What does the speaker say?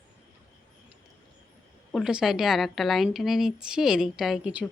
উল্টো সাইডে আর একটা লাইন টেনে নিচ্ছি। এদিকটায় কিছু